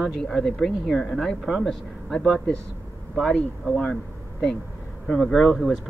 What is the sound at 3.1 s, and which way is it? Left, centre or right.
Speech, centre.